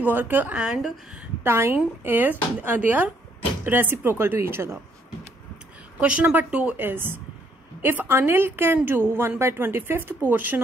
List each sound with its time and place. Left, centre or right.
0.0 s a woman's voice: right
0.6 s a woman's voice: centre
1.4 s a woman's voice: right
5.9 s a woman's voice: centre